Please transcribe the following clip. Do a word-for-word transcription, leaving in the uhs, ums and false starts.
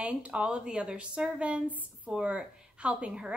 Thanked all of the other servants for helping her.